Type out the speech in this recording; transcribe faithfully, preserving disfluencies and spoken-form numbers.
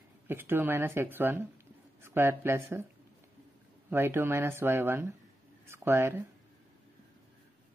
X two minus X one square plus Y two minus Y one square.